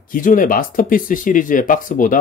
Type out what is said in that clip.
기존의 마스터피스 시리즈의 박스보다